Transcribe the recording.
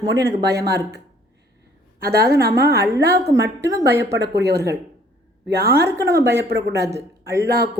எனக்கு பயமாக இருக்குது. அதாவது நம்ம அல்லாவுக்கு மட்டுமே பயப்படக்கூடியவர்கள், யாருக்கும் நம்ம பயப்படக்கூடாது, அல்லாவுக்கு.